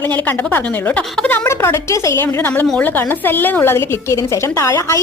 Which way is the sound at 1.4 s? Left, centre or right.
Left.